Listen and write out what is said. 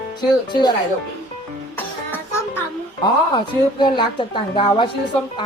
ชื่ออะไรลูก ส้มตำ อ๋อ ชื่อเพื่อนรักจากต่างดาวว่าชื่อส้มต